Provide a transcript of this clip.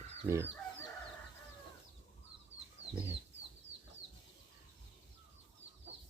นี่ นี่